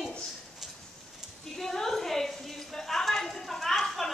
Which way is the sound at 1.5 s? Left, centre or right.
Centre.